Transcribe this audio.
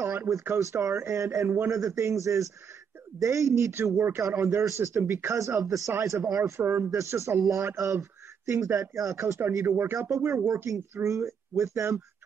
With CoStar, and one of the things is they need to work out on their system because of the size of our firm. There's just a lot of things that CoStar need to work out, but we're working through with them.